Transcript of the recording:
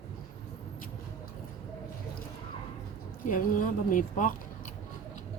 เตี๋ยวเนื้อบะหมี่ป๊อก